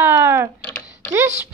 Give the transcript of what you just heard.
This